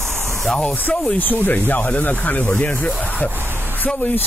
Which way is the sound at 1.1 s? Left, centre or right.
Left.